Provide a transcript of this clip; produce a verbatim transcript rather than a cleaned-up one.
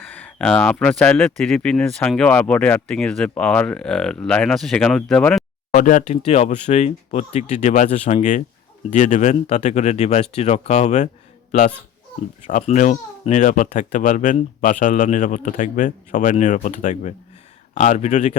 আপনারা চাইলে থ্রি পিনের সঙ্গেও বডি আর্থিংয়ের যে পাওয়ার লাইন আছে সেখানেও দিতে পারেন। বডি আর্থিংটি অবশ্যই প্রত্যেকটি ডিভাইসের সঙ্গে দিয়ে দেবেন, তাতে করে ডিভাইসটি রক্ষা হবে, প্লাস আপনিও নিরাপদ থাকতে পারবেন, বাসার নিরাপত্তা থাকবে, সবাই নিরাপত্তা থাকবে। আর ভিডিওটি।